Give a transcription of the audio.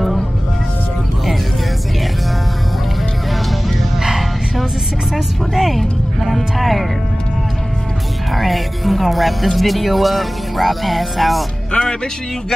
And yeah. So it was a successful day, but I'm tired. All right, I'm gonna wrap this video up before I pass out. All right, make sure you